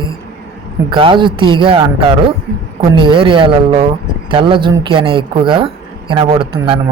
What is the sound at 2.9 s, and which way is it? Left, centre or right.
Speech, right.